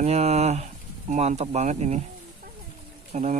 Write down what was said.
Mantap banget ini. Karena